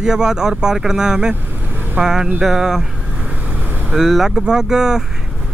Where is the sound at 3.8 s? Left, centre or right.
Centre.